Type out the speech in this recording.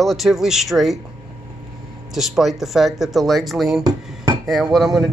Relatively straight, despite the fact that the legs lean. And what I'm going to